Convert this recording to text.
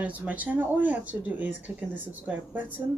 To my channel, all you have to do is click on the subscribe button.